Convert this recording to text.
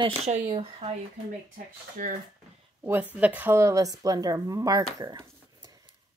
Going to show you how you can make texture with the colorless blender marker.